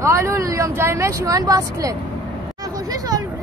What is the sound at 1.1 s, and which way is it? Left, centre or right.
Speech, right.